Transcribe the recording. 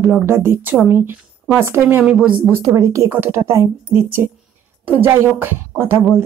ব্লগটা দেখছো, আমি ওয়াচ টাইমে আমি বুঝতে পারি কে কতটা টাইম দিচ্ছে। তো যাই হোক, কথা বলতে।